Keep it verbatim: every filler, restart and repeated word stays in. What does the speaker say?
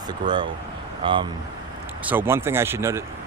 The grow. Um, so one thing I should note.